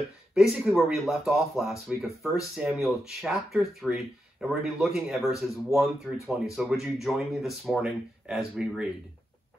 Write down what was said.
Basically where we left off last week of 1 Samuel chapter 3, and we're going to be looking at verses 1 through 20. So would you join me this morning as we read?